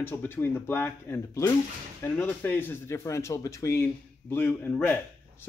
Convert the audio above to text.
Between the black and blue, and another phase is the differential between blue and red. So